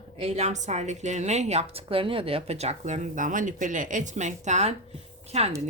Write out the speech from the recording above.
Eylemselliklerini, yaptıklarını ya da yapacaklarını da manipüle etmekten kendini